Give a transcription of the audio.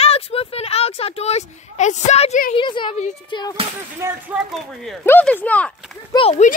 Alex Whiffen, Alex Outdoors, and Sergeant, he doesn't have a YouTube channel. There's another truck over here. No, there's not. Bro, we